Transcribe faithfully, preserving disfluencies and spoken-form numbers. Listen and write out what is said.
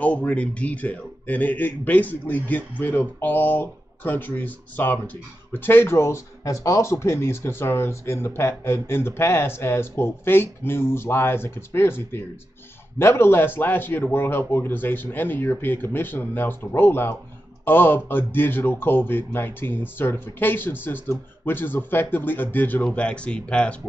Over it in detail, and it, it basically get rid of all countries' sovereignty. But Tedros has also pinned these concerns in the pa- in the past as, quote, fake news, lies, and conspiracy theories. Nevertheless, last year, the World Health Organization and the European Commission announced the rollout of a digital COVID nineteen certification system, which is effectively a digital vaccine passport.